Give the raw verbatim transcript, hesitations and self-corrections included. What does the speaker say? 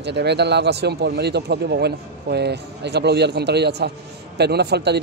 Que te metan la ocasión por méritos propios, pues bueno, pues hay que aplaudir al contrario y ya está. Pero una falta